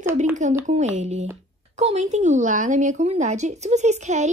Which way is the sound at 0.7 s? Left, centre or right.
Right.